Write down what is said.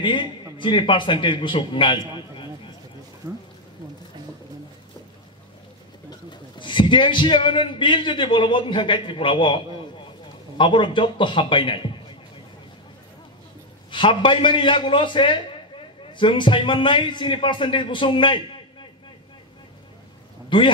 Chini percentage busuk nai. Citizenship Amendment Bill jodi bolobot wngkha khe Tripura o, aborok jotto habbainai. Habbaimani yagulo se chwng saimannai chini percentage busuk nai.